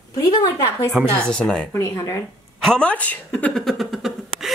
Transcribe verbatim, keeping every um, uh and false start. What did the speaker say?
But even like that place. How much is this a night? twenty-eight hundred. How much?